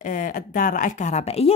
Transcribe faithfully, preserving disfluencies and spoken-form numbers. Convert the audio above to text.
الدارة الكهربائية.